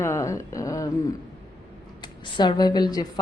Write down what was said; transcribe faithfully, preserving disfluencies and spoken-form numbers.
Survival যে।